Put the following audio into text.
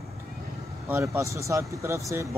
हमारे पास्टर साहब की तरफ से।